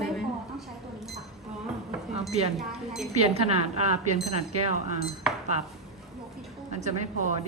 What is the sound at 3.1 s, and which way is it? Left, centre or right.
Speech, centre.